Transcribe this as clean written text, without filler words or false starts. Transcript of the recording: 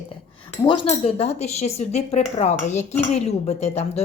Можна додати ще сюди приправи, які ви любите, там до